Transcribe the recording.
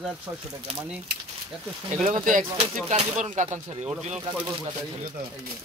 600 টাকা, মানে এত সুন্দর। এগুলো কিন্তু এক্সপেন্সিভ কাঞ্জিভরম কাতান শাড়ি, অরিজিনাল কাঞ্জিভরম কাতান শাড়ি। এই যে।